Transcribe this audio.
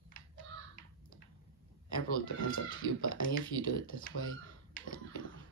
It really depends up to you, but I mean, if you do it this way, then, you know.